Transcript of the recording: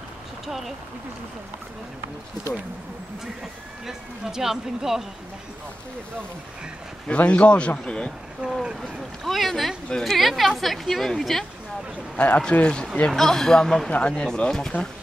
Przeczory. Widziałam węgorza chyba. Węgorza. O jeny, czuję piasek, nie wiem gdzie. A czujesz, jakbyś była mokra, a nie jesteś mokra?